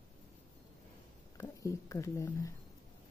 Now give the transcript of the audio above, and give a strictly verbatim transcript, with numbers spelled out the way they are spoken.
का एक कर लेना है।